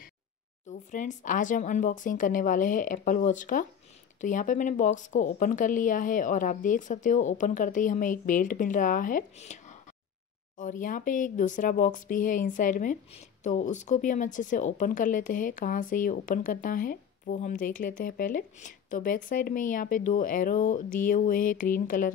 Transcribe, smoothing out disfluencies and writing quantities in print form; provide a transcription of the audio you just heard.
तो फ्रेंड्स, आज हम अनबॉक्सिंग करने वाले हैं एप्पल वॉच का। तो यहाँ पे मैंने बॉक्स को ओपन कर लिया है और आप देख सकते हो ओपन करते ही हमें एक बेल्ट मिल रहा है और यहाँ पे एक दूसरा बॉक्स भी है इन साइड में, तो उसको भी हम अच्छे से ओपन कर लेते हैं। कहाँ से ये ओपन करना है वो हम देख लेते हैं पहले। तो बैक साइड में यहाँ पे दो एरो दिए हुए हैं ग्रीन कलर।